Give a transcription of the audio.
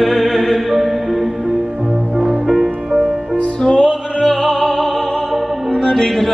So' granne 'e